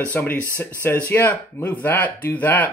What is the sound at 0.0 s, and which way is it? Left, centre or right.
Speech, left.